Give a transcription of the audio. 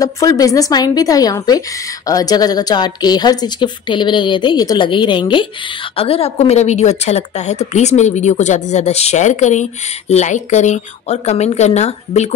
Full business mind भी था यहाँ पे, जगह जगह चाट के हर चीज़ के ठेले वेले लगे थे, ये तो लगे ही रहेंगे। अगर आपको मेरा वीडियो अच्छा लगता है तो प्लीज़ मेरे वीडियो को ज़्यादा से ज़्यादा शेयर करें, लाइक करें और कमेंट करना बिल्कुल।